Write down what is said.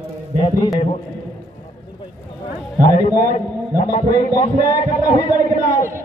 बेहतरीन। अरे लंबा थ्रोइंग बॉक्स रे खतरा हुई दाड़ी।